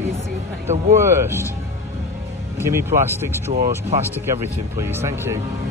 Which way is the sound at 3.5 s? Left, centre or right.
Right.